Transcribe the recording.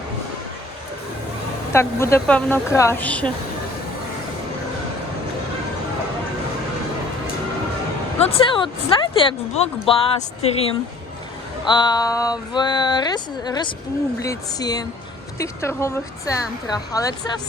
Так буде, певно, краще. Ну, це от, знаєте, як в Блокбастері, в Республіці, в тих торгових центрах. Але це